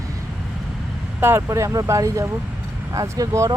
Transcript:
তারপরে আমরা বাড়ি যাব। আজকে গরম।